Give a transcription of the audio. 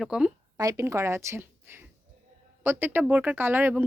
এরকম পাইপিং করা আছে। প্রত্যেকটা বোরকার কালার এবং